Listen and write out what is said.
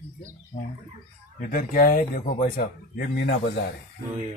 हाँ। इधर क्या है देखो भाई साहब, ये मीना बाजार है।